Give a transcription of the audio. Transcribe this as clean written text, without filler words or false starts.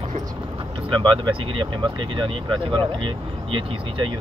तो इस्लामाबाद बेसिकली अपने मस्त लेके जानी है, कराची वालों के लिए ये चीज़ नहीं चाहिए।